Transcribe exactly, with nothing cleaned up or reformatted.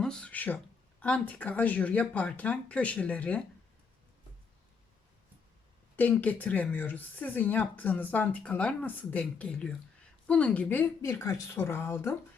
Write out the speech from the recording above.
Şu. Antika ajur yaparken köşeleri denk getiremiyoruz. Sizin yaptığınız antikalar nasıl denk geliyor? Bunun gibi birkaç soru aldım.